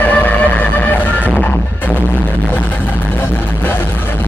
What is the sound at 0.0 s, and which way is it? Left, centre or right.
Vehicle, left.